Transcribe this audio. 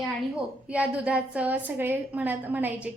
आणि हो, या दुधाचं सगळे म्हणायचे.